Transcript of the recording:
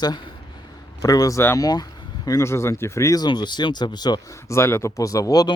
Привеземо. Він уже з антифрізом, з усім, це все залято по заводу.